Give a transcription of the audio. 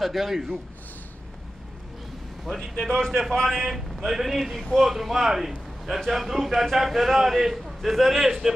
De lui juc. Părinte Don Ștefane, noi venim din Codru Mare, pe acel drum, pe acea cărare, se zărește.